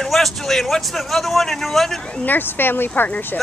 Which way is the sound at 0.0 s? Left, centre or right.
Centre.